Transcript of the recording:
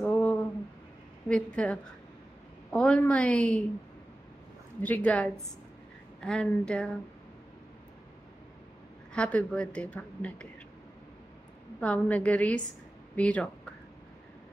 So, with all my regards and happy birthday, Bhavnagar. Bhavnagar is we rock.